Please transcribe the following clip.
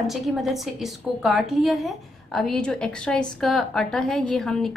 सांचे की मदद से इसको काट लिया है। अब ये जो एक्स्ट्रा इसका आटा है ये हम।